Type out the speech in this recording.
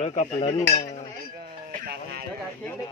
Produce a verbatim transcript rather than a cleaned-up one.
Cấp lên.